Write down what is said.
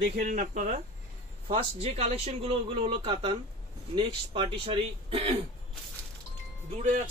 দেখে নিন আপনারা। ফার্স্ট যে কালেকশনগুলো ওগুলো হলো কাতান। নেক্সট পাটি শাড়ি দূরে।